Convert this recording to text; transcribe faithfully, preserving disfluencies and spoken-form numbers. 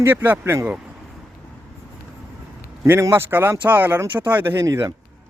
Gepläp bileňzok. Meniň maşgalam, çagalarym şo taýda henizem.